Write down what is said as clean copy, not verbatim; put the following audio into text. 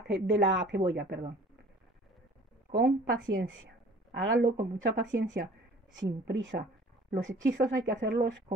De la cebolla, perdón. Con paciencia. Háganlo con mucha paciencia, sin prisa. Los hechizos hay que hacerlos.